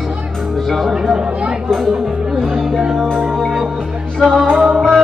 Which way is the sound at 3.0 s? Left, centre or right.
Left.